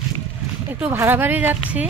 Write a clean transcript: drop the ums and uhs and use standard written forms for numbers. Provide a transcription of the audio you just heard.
একটু ভাড়া বাড়ি যাচ্ছি।